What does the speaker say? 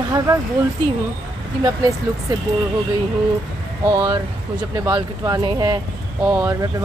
हर बार बोलती हूँ कि मैं अपने इस लुक से बोर हो गई हूँ और मुझे अपने बाल कटवाने हैं और मैं अपने।